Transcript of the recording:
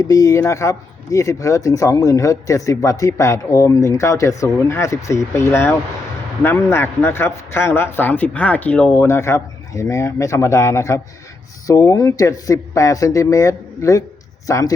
B นะครับ 20 เฮิรตซ์ถึง 20,000 เฮิรตซ์70 วัตต์ที่ 8 โอห์ม 1970 54 ปีแล้ว น้ำหนักนะครับ ข้างละ 35 กิโลนะครับ เห็นไหมฮะไม่ธรรมดานะครับ สูง 78 เซนติเมตรลึก